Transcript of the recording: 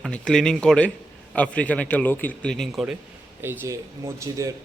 মানে ক্লিনিং করে, আফ্রিকান একটা লোক ক্লিনিং করে। এই যে মসজিদের।